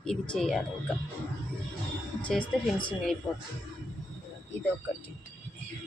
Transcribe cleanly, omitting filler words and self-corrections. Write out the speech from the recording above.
ఇది చేయాలి. ఇంకా చేస్తే ఫినిషింగ్ అయిపోతుంది. ఇది ఒకటి.